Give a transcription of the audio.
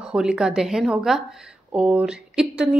होलिका दहन होगा। और इतनी